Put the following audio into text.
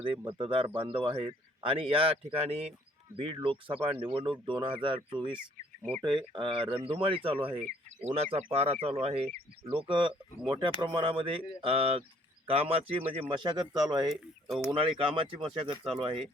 मतदार बांधव आहेत आणि या ठिकाणी बीड लोकसभा निवडणूक 2024 मोठे रणधुमाळी चालू आहे. उन्हाचा पारा चालू आहे. लोक मोठ्या प्रमाणामध्ये कामाची म्हणजे मशागत चालू आहे. उन्हाळी कामाची मशागत चालू आहे.